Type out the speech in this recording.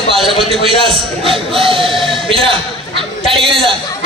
बाजारपती Paris मित्रा, त्या ठिकाणी जा.